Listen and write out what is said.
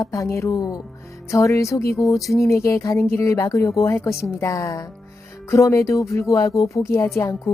방해로 저를 속이고 주님에게 가는 길을 막으려고 할 것입니다. 그럼에도 불구하고 포기하지 않고.